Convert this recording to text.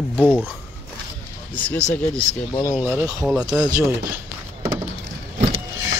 Bor. Diska saka diska, balonlari holati ajoyib.